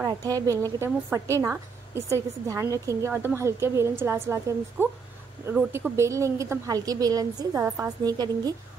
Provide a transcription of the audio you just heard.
पराठा है बेलने के टाइम वो फटे ना, इस तरीके से ध्यान रखेंगे। और एकदम हल्के बेलन चला चला के हम इसको रोटी को बेल लेंगे, एकदम हल्के बेलन से, ज़्यादा फास्ट नहीं करेंगे।